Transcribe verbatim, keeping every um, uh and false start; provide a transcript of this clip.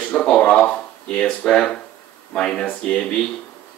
To the power of a square minus A B.